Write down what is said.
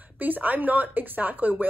Because I'm not exactly